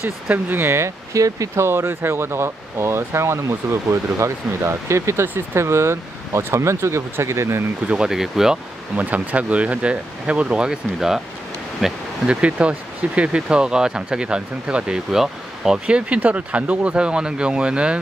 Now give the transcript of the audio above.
시스템 중에 PL 필터를 사용하는 모습을 보여드리도록 하겠습니다. PL 필터 시스템은 전면 쪽에 부착이 되는 구조가 되겠고요. 한번 장착을 현재 해보도록 하겠습니다. 네, 현재 CPL 필터가 장착이 된 상태가 되어 있고요. PL 필터를 단독으로 사용하는 경우에는